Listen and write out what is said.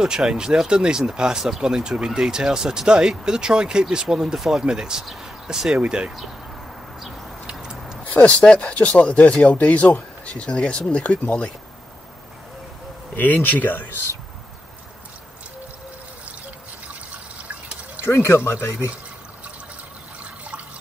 Change. Now, I've done these in the past, I've gone into them in detail, so today I'm going to try and keep this one under 5 minutes. Let's see how we do. First step, just like the dirty old diesel, she's going to get some liquid moly. In she goes. Drink up, my baby.